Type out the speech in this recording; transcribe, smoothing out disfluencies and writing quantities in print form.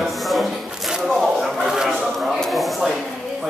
It's like.